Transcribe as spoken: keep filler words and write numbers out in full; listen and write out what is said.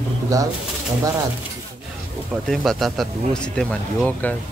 Portugal tá barato. Opa, tem batata doce, tem mandioca.